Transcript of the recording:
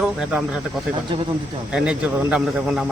হয়তো আমরা সাথে কথাই ন্যায্য বেতন দিতে হবে। হ্যাঁ, ন্যায্য বেতনটা আমরা দেবো না।